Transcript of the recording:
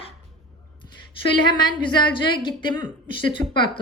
Şöyle hemen güzelce gittim işte Türk bakkalı.